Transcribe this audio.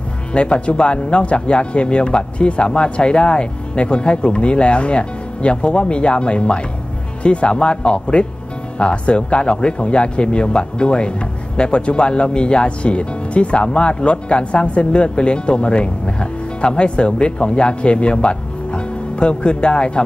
ในปัจจุบันนอกจากยาเคมีบำบัดที่สามารถใช้ได้ในคนไข้กลุ่มนี้แล้วเนี่ยยังพบว่ามียาใหม่ๆที่สามารถออกฤทธิ์ เสริมการออกฤทธิ์ของยาเคมีบำบัดด้วยนะฮะในปัจจุบันเรามียาฉีดที่สามารถลดการสร้างเส้นเลือดไปเลี้ยงตัวมะเร็งนะฮะทำให้เสริมฤทธิ์ของยาเคมีบำบัด เพิ่มขึ้นได้